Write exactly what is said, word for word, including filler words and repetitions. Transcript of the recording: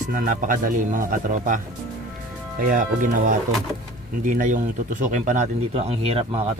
Na napakadali mga katropa. Kaya ako ginawa to. Hindi na yung tutusukin pa natin dito, ang hirap mga katropa.